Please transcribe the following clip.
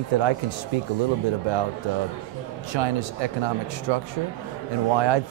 That I can speak a little bit about China's economic structure and why I